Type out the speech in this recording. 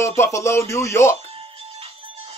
Buffalo, New York.